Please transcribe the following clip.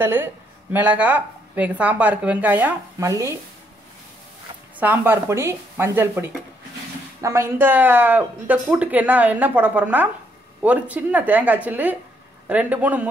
மிளகாய், சாம்பாருக்கு வெங்காயம், மல்லி, சாம்பார் பொடி, மஞ்சள் பொடி. நம்ம இந்த கூட்டுக்கு என்ன போட போகிறோம்னா, ஒரு சின்ன தேங்காய் சில்லு, 2-3.